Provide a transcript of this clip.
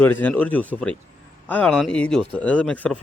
മേടിച്ച് കഴിഞ്ഞാൽ ഒരു ജ്യൂസ് ഫ്രീ. ആ കാണുന്നതാണ് ഈ ജ്യൂസ്, അതായത് മിക്സർ.